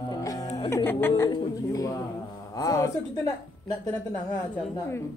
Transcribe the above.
Ribu jiwa. So kita nak tenang-tenang lah, macam nak.